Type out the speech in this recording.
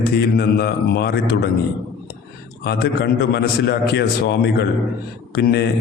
നിന്ന് മാറിത്തുടങ്ങി. അത് കണ്ടു മനസ്സിലാക്കിയ സ്വാമികൾ പിന്നെ